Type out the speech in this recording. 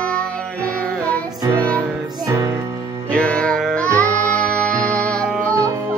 Yɛsɛ yɛba.